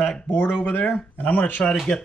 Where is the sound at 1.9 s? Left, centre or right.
Centre.